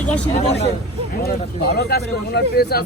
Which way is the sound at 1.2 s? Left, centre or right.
Left.